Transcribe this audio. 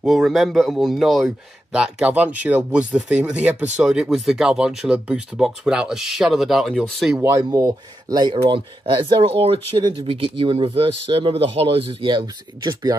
Will remember and will know that Galvantula was the theme of the episode. It was the Galvantula booster box without a shadow of a doubt, and you'll see why more later on. Zeraora chilling, did we get you in reverse? Remember the hollows? Yeah, it was just behind.